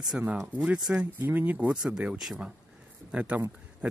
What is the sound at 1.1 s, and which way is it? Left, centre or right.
Speech, right.